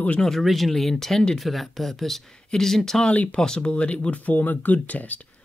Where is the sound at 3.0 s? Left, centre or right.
Left.